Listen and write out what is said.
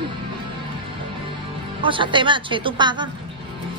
Ob sab tes mas tshem tus pas koj.